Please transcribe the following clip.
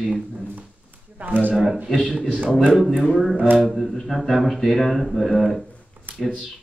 But it's a little newer. There's not that much data on it, but it's.